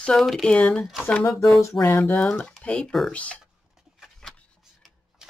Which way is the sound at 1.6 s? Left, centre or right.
Left.